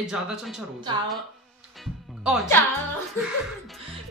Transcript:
E Giada Cianciaruto. Ciao. Oggi. Ciao.